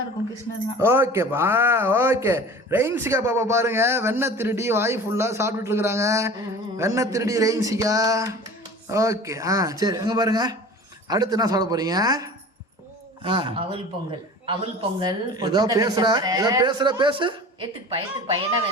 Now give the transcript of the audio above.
இருக்கும் கிருஷ்ணர்னா. ஓகேப்பா, ஓகே. ரெயின்சிகா பாப்பா பாருங்க, வெண்ணெய் திருடி வாய் ஃபுல்லாக சாப்பிட்டுட்டு இருக்கிறாங்க. வெண்ணெய் திருடி ரெயின்சிகா. ஓகே, சரி, எங்கே பாருங்க. அடுத்து என்ன சாப்பிட போறீங்க? அவல் பொங்கல், அவல் பொங்கல். ஏதோ பேசுகிற, ஏதோ பேசுகிற, பேசு. எத்துக்குப்பா, எத்துக்குப்பா, என்ன?